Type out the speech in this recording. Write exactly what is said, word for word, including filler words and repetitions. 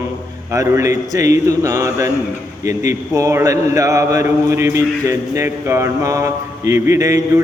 അരുളി ചെയ്തു നാഥൻ, എന്തിപ്പോൾ എല്ലാവരും ഒരുമിച്ചെന്നെ കാൺമാ ഇവിടെ.